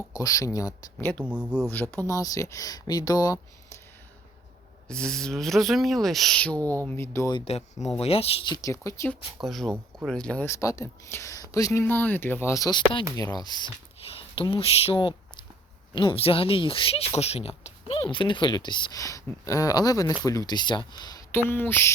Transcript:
Кошенят. Я думаю, ви вже по назві відео зрозуміли, що відео йде мова. Я ще тільки котів покажу, кури злягли спати. Познімаю для вас останній раз. Тому що, ну, взагалі їх шість кошенят. Ну, ви не хвилюйтесь. Але ви не хвилюйтеся. Тому що.